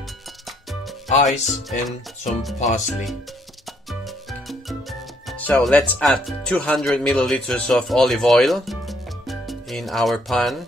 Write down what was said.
Ice and some parsley. So let's add 200 milliliters of olive oil in our pan.